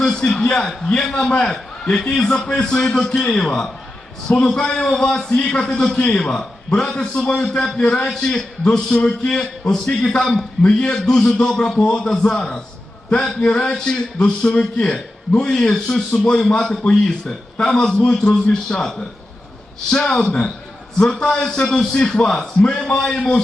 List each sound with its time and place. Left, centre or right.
0.0 s a man's voice: centre
7.1 s a man's voice: left